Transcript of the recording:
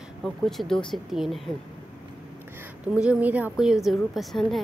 और कुछ 2 से 3 हैं। तो मुझे उम्मीद है आपको ये ज़रूर पसंद है।